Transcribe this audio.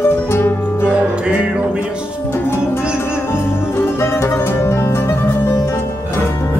Gotero me asume.